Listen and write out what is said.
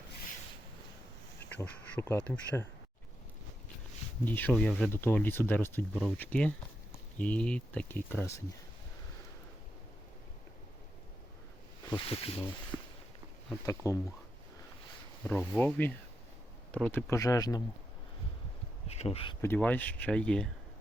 Що ж, шукатим ще. Дійшов я вже до того лісу, де ростуть боровички. І такий красень. Просто чудово. На такому ровові протипожежному. Що ж, сподіваюсь, ще є.